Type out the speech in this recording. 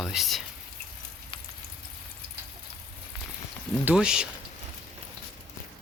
Дощ.